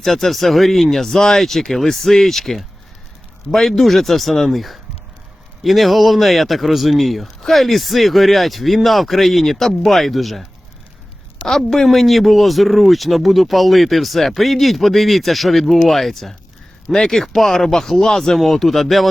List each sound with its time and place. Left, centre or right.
0.0 s speech: centre
11.4 s speech: centre